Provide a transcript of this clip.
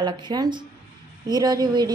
Collections. ఈరోజు video.